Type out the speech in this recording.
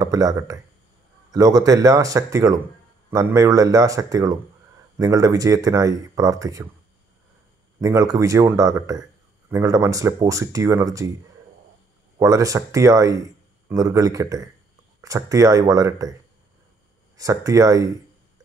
നടപ്പിലാകട്ടെ. ലോകത്തെ എല്ലാ ശക്തികളും, നന്മയുള്ള എല്ലാ ശക്തികളും നിങ്ങളുടെ വിജയത്തിനായി പ്രാർത്ഥിക്കും. നിങ്ങൾക്ക് വിജയമുണ്ടാകട്ടെ. നിങ്ങളുടെ മനസ്സിലെ പോസിറ്റീവ് എനർജി വളരെ ശക്തിയായി നിർഗളിക്കട്ടെ, ശക്തിയായി വളരട്ടെ, ശക്തിയായി.